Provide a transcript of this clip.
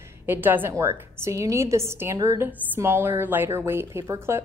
It doesn't work. So you need the standard, smaller, lighter weight paper clip.